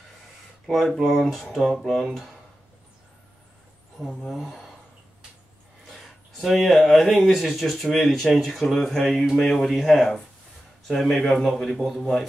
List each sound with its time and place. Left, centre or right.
0.7 s speech: centre
4.2 s speech: centre
6.4 s speech: centre